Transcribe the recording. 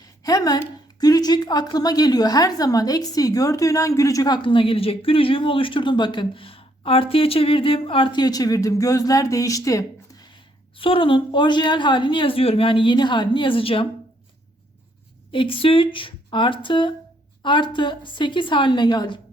Hemen gülücük aklıma geliyor. Her zaman eksiği gördüğün an gülücük aklına gelecek. Gülücüğümü oluşturdum bakın. Artıya çevirdim, artıya çevirdim. Gözler değişti. Sorunun orijinal halini yazıyorum. Yani yeni halini yazacağım. Eksi 3 artı artı 8 haline geldi.